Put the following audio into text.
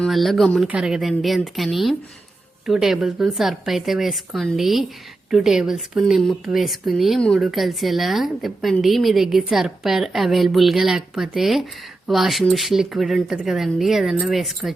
వల్ల గమ్మున కరగదండి. అందుకని 2 టేబుల్ స్పూన్ సర్ఫ్ అయితే వేసుకోండి. 2 టేబుల్ స్పూన్ నిమ్మప్పు వేసుకుని మూడు కలిసేలా తిప్పండి. మీ దగ్గర సర్ఫ్ అవైలబుల్గా లేకపోతే washing machine liquid ఉంటుంది కదండి, ఏదన్నా వేసుకోవచ్చు.